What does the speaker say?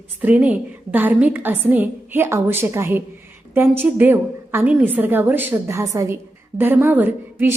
स्त्रीने धार्मिक असणे हे आवश्यक आहे. त्यांची देव आणि निसर्गावर श्रद्धा असावी. धर्मावर.